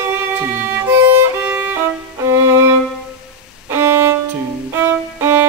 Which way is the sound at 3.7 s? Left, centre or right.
Right.